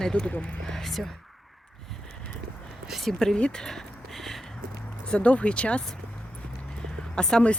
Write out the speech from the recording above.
Йду додому. Все. Всім привіт. За довгий час. А саме